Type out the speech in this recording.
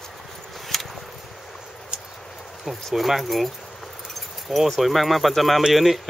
โอ้สวยมากหนู โอ้สวยมากมากปัญจมามายืนนี่